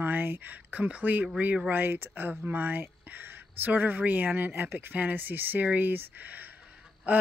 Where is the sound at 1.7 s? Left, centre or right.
Right.